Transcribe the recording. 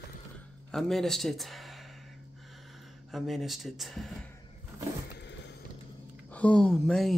I managed it. I managed it. Oh man.